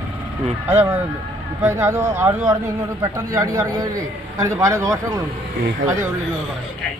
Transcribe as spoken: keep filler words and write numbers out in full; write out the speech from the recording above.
ഉം. അതേ പറയുള്ളൂ. ഇപ്പം അത് അത് പറഞ്ഞ് ഇങ്ങോട്ട് പെട്ടെന്ന് ചാടി ഇറങ്ങിയാലേ അതിനകത്ത് പല ദോഷങ്ങളുണ്ട്. അതേ ഉള്ളൂ എന്നോട് പറയുന്നത്.